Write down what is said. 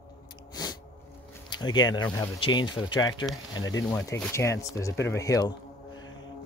Again, I don't have the chains for the tractor, and I didn't want to take a chance. There's a bit of a hill.